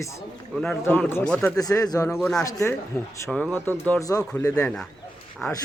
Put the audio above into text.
ওনার যখন ক্ষমতা দিছে, জনগণ আসতে সময় মতন দরজাও খুলে দেয় না। আর।